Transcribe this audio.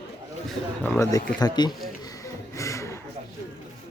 আমরা দেখতে থাকি।